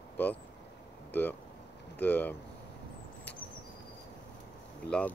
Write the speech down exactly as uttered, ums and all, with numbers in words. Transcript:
But the the blood.